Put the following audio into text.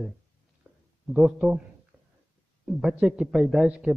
दोस्तों, बच्चे की पैदाइश के।